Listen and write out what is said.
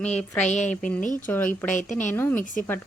Fry అయిపోయింది. ఇప్పుడైతే నేను మిక్సీ పట్టు.